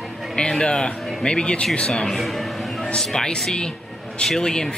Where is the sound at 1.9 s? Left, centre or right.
Centre.